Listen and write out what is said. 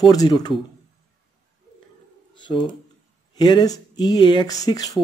402. So here is EAX64